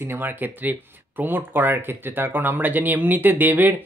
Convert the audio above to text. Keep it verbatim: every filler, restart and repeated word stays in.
সিনেমার ক্ষেত্রে প্রমোট করার ক্ষেত্রে। তার কারণ আমরা জানি এমনিতে দেবের।